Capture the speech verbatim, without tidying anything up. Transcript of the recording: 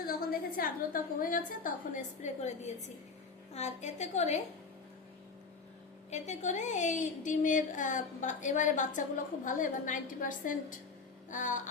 যখন দেখেছি আর্দ্রতা কমে গেছে তখন স্প্রে করে দিয়েছি। আর এতে করে এতে করে এই ডিমের এবারে বাচ্চাগুলো খুব ভালো, এবার নাইনটি পারসেন্ট।